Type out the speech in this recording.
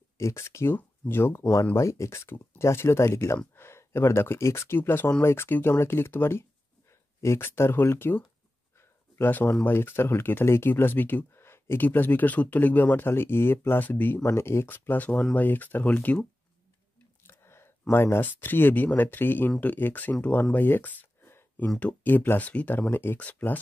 X cube যোগ one by x cube, যা ছিল তাই লিখলাম। এবার দেখো, x cube plus one by x কিউকে আমরা কি লিখতে পারি? এক্স তার whole cube plus one by x তার হোল কিউব। তাহলে a cube plus b cube, a cube plus b কিউর সূত্র লিখবে আমার। তাহলে এ প্লাস বি মানে x plus one by x তার whole cube minus three a b মানে three into x into one by x into a plus b, তার মানে x plus.